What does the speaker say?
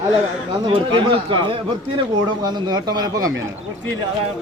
അല്ല, അന്ന് വൃത്തിയിൽ കൂടും, അന്ന് നേട്ടം വലപ്പം കമ്മിയാണ്.